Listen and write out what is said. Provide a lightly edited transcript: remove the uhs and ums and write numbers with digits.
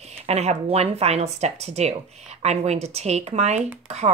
And I have one final step to do. I'm going to take my card.